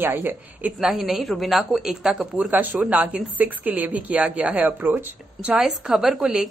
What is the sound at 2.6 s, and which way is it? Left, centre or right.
Speech, right.